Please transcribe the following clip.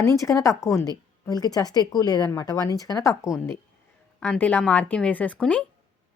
1 inch కన్నా తక్కువ ఉంది. వీళ్ళకి చెస్ట్ ఎక్కువ లేదనమాట, 1 ఇంచ్ కన్నా తక్కువ ఉంది. అంతే. ఇలా మార్కింగ్ వేసేసుకుని.